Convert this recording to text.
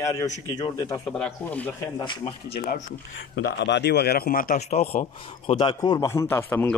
هر یو شي کې جوړ دی. تاسو به دا کور هم زه ښیم داسې مخکې چې لاړ شو، نو دا ابادي وغیره خو ما تاسو ته وښو، خو دا کور به هم تاسو ته مونږ.